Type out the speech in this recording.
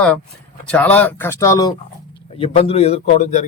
చాలా కష్టాలు, ఇబ్బందులు ఎదుర్కోవడం జరిగింది.